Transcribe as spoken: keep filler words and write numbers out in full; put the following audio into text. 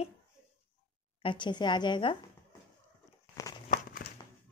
अच्छे से आ जाएगा।